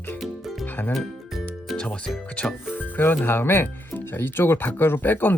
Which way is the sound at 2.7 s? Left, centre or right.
Left.